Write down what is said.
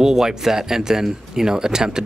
We'll wipe that and then, you know, attempt to